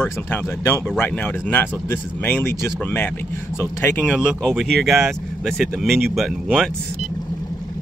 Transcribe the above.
Sometimes I don't, but right now it is not. So this is mainly just for mapping. So taking a look over here, guys, let's hit the menu button once.